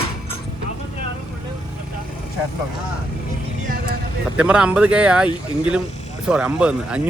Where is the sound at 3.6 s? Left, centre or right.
Right.